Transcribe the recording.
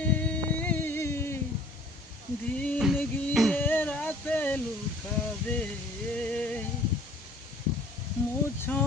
দিন গিয়ে রাতে লুকাবে। মুছো।